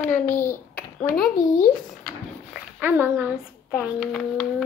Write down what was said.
I'm gonna make one of these Among Us things.